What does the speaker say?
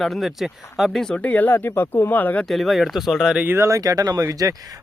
நடந்துருச்சு அப்படின்னு சொல்லிட்டு எல்லாத்தையும் பக்குவமாக அழகாக தெளிவாக எடுத்து சொல்கிறாரு. இதெல்லாம் கேட்டால் நம்ம விஜய்.